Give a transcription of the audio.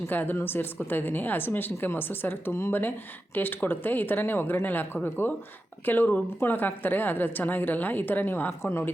ಅದನ್ನು ಸೇರಿಸ್ಕೊತಾ ಇದ್ದೀನಿ. ಹಸಿಮೆಣ್ಸಿನ್ಕಾಯಿ ಮೊಸರು ಸಾರು ತುಂಬಾ ಟೇಸ್ಟ್ ಕೊಡುತ್ತೆ. ಈ ಥರನೇ ಒಗ್ಗರಣೆಲಿ ಹಾಕ್ಕೋಬೇಕು. ಕೆಲವರು ರುಬ್ಕೊಳಕ್ಕೆ ಹಾಕ್ತಾರೆ, ಆದರೆ ಅದು ಚೆನ್ನಾಗಿರಲ್ಲ. ಈ ಥರ ನೀವು ಹಾಕ್ಕೊಂಡು ನೋಡಿ.